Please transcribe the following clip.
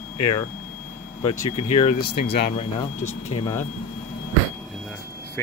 air. But you can hear this thing's on right now, just came on. And the